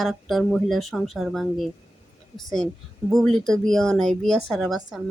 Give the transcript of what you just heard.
একটার মহিলার সংসার ভাঙ্গে, বুঝছেন? বুবলি তো বিয়েও নাই, বিয়া ছাড়া বাচ্চার।